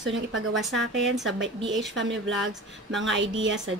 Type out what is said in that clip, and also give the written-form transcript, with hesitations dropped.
Gusto nyong ipagawa sa akin sa BH Family Vlogs, mga ideas sa